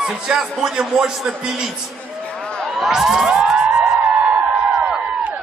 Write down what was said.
Сейчас будем мощно пилить.